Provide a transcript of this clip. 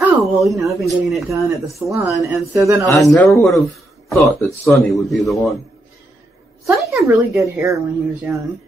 Oh, well, you know, I've been getting it done at the salon. And so then I never would have thought that Sonny would be the one. Sonny had really good hair when he was young.